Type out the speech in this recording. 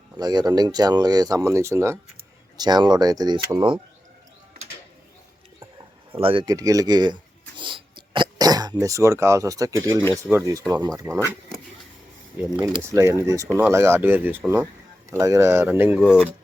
అలాగే రన్నింగ్ ఛానల్కి సంబంధించిన ఛానల్ ఒకటి అయితే తీసుకున్నాం. అలాగే కిటికీలకి మెస్ కూడా కావాల్సి వస్తే కిటికీలు మెస్ కూడా తీసుకున్నాం అనమాట మనం. ఇవన్నీ మెస్లు అవన్నీ తీసుకున్నాం. అలాగే హార్డ్వేర్ తీసుకున్నాం. అలాగే రన్నింగ్.